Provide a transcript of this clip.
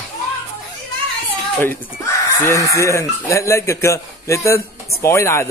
哎，先，来哥哥，later spoil 啦。